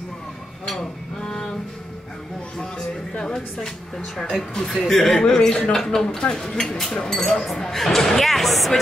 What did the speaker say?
Oh, that looks like the charcoal. Where is normal coat? Put it on the Yes, we're